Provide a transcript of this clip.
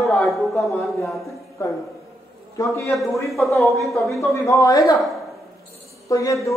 और R2 का मान ज्ञात करना, क्योंकि ये दूरी पता होगी तभी तो विभव आएगा। तो ये दूरी।